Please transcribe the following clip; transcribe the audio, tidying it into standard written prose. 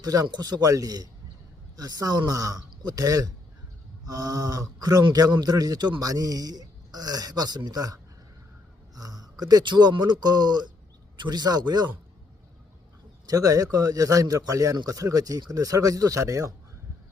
부장 코스 관리, 사우나, 호텔, 그런 경험들을 이제 좀 많이 해봤습니다. 근데 주 업무는 그 조리사하고요. 제가 그 여사님들 관리하는 그 설거지, 근데 설거지도 잘해요.